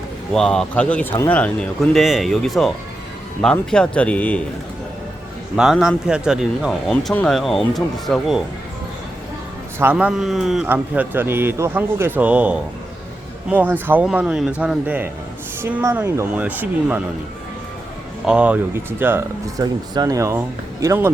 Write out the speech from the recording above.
와, 가격이 장난 아니네요. 근데 여기서 1만 피아짜리, 1만 암페어짜리는요 엄청나요. 엄청 비싸고 4만 암페어짜리도 한국에서 뭐 한 4, 5만 원이면 사는데 10만 원이 넘어요. 12만 원이. 아, 여기 진짜 비싸긴 비싸네요. 이런 건.